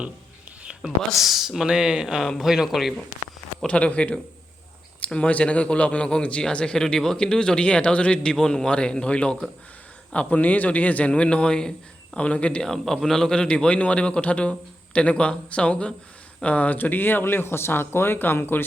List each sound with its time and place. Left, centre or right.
0.8 s speech: centre
1.5 s speech: centre
3.7 s a man's voice: left
12.6 s a man's voice: centre; by 18.6 s left